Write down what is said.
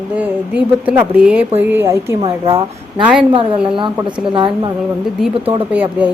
வந்து தீபத்தில் அப்படியே போய் ஐக்கியமாயிடுறா. நாயன்மார்கள் எல்லாம் கூட சில நாயன்மார்கள் வந்து தீபத்தோடு போய் அப்படியே.